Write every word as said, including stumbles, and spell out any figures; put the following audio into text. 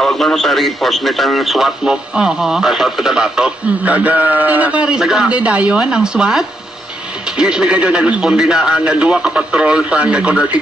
Tawag man mo sa reinforcement ang SWAT mo Oho. uh, South Cotabato. Mm-hmm. Kaga Naka-responde dayon ang SWAT? Yes, may kadyo nagresponde na ang duwa ka patrol sa mm. Koronadal.